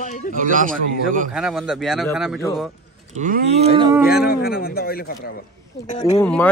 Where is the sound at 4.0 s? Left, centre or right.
Left.